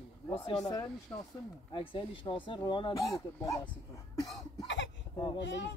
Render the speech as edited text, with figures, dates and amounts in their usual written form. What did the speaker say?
درست یا نه؟ اکثر می‌شناسن. اکثر می‌شناسن، رویان هم دیده با دستتون. حتی مریض.